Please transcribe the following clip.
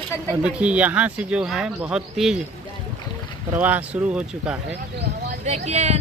और देखिए यहाँ से जो है बहुत तेज प्रवाह शुरू हो चुका है। देखिए।